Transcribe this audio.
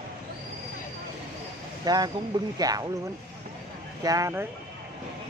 Cha cũng bưng chảo luôn. Cha đấy.